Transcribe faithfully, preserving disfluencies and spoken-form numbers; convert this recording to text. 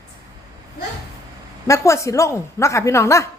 แม่ครัวสิลงเนาะค่ะพี่น้องเนาะ